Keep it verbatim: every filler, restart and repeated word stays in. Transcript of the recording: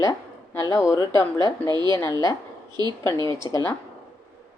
நல்லா ஒரு டம்ளர் நெய்யை நல்லா ஹீட் பண்ணி வச்சுக்கலாம்.